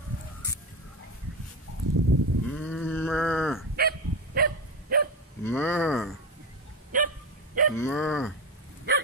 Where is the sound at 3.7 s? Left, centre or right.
Right.